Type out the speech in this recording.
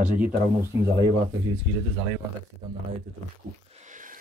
Naředit a rovnou s tím zalejvat, takže vždycky, když jdete zalejvat, tak si tam nalejete trošku.